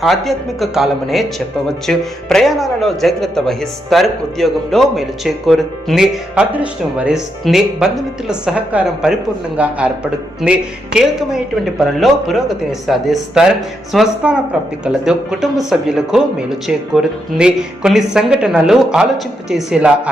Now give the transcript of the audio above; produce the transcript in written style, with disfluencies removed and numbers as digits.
ఆధ్యాత్మిక కాలమనే చెప్పవచ్చు. ప్రయాణాలలో జాగ్రత్త వహిస్తారు. ఉద్యోగంలో మేలు చేకూరుతుంది. అదృష్టం వరిస్తుంది. బంధుమిత్రుల సహకారం పరిపూర్ణంగా ఏర్పడుతుంది. కీలకమైనటువంటి పనుల్లో పురోగతిని సాధిస్తారు. స్వస్థాన ప్రాప్తి కలదు. కుటుంబ సభ్యులకు మేలు చేకూరుతుంది. కొన్ని సంఘటనలు ఆలోచింపు చేసేలా.